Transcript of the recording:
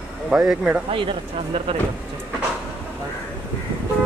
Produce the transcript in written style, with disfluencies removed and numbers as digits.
भाई एक मिनट। भाई इधर अच्छा अंदर करेगा।